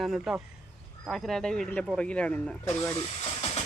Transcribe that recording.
കേട്ടോ. താഹിറയുടെ വീടിന്റെ പുറകിലാണ് ഇന്ന് പരിപാടി.